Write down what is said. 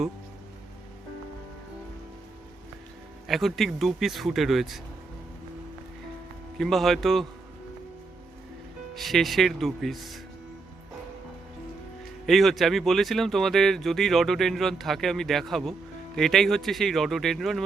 এখন ঠিক 2 পিস ফুটে রয়েছে, কিংবা হয়তো শেষের 2 পিস। এই হচ্ছে, আমি বলেছিলাম তোমাদের যদি রডোডেনড্রন থাকে আমি দেখাবো, তো এটাই হচ্ছে সেই রডোডেনড্রন।